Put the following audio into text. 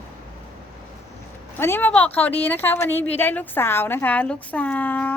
วันนี้มาบอกข่าวดีนะคะ วันนี้บีได้ลูกสาวนะคะ ลูกสา